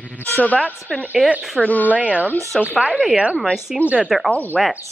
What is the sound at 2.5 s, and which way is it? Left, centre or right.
Speech, centre.